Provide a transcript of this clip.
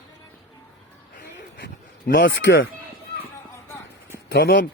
Maske. Tamam.